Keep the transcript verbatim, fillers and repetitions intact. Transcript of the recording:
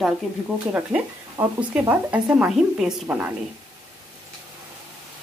डाल के भिगो के रख लें और उसके बाद ऐसा माहिम पेस्ट बना लें।